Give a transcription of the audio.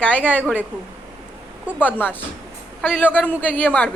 গায়ে গায়ে ঘোরে, খুব খুব বদমাস, খালি লোকের মুখে গিয়ে মারবে।